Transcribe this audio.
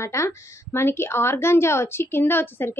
మనకి ఆర్గంజా వచ్చి కింద వచ్చేసరికి.